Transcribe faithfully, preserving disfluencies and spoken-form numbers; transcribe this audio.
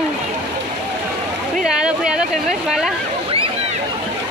Cuidado, cuidado que resbala.